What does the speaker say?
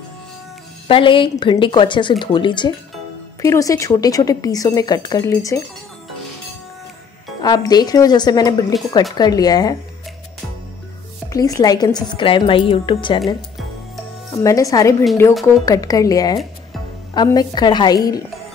पहले एक भिंडी को अच्छे से धो लीजिए, फिर उसे छोटे छोटे पीसों में कट कर लीजिए। आप देख रहे हो जैसे मैंने भिंडी को कट कर लिया है। Please like and subscribe my YouTube channel. मैंने सारे भिंडियों को कट कर लिया है। अब मैं कढ़ाई